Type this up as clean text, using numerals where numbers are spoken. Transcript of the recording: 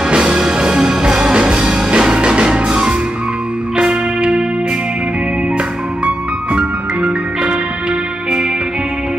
度過。